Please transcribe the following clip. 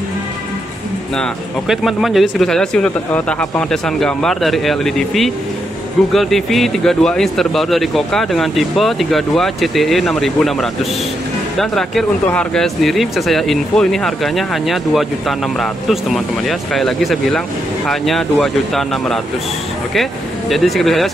Nah, oke teman-teman, jadi segitu saja sih untuk tahap pengetesan gambar dari LED TV Google TV 32 inch terbaru dari Coocaa dengan tipe 32 CTE 6600. Dan terakhir untuk harganya sendiri bisa saya info, ini harganya hanya 2.600.000 teman-teman ya. Sekali lagi saya bilang hanya 2.600.000. Oke, jadi segitu saja.